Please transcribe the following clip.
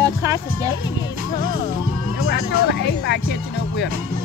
Carson definitely getting tough. That's what I told her, Ava catching up with her.